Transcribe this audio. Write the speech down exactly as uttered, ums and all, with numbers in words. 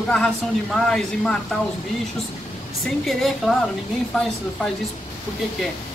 Jogar ração demais e matar os bichos, sem querer, claro, ninguém faz, faz isso porque quer.